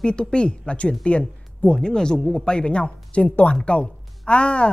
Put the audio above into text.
P2P là chuyển tiền của những người dùng Google Pay với nhau trên toàn cầu.